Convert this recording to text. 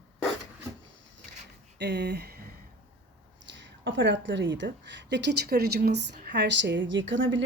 Aparatlarıydı. Leke çıkarıcımız her şeye yıkanabilir.